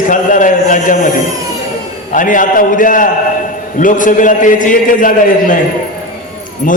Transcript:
खासदार आहेत राज्यामध्ये आणि आता उद्या लोकसभेला तर याची एकही जागा येत नाही.